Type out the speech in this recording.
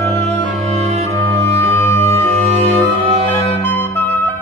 (no speech)